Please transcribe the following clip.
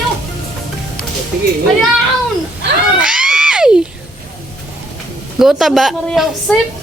Sige. Ayaw! Ay! Go taba. Maria Josep.